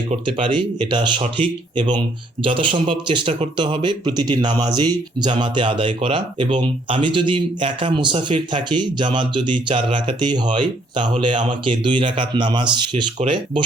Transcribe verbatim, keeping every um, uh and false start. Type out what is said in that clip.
করতে পারি, এটা সঠিক এবং যথাসম্ভব চেষ্টা করতে হবে প্রতিটি নামাজেই জামাতে আদায় করা। এবং আমি যদি একা মুসাফির থাকি, জামাত যদি চার রাকাতেই হয়, তাহলে আমাকে দুই রাকাত নামাজ শেষ করে।